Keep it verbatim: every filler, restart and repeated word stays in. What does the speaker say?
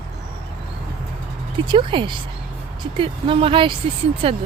Ти чухаєшся? Чи ти намагаєшся сінце?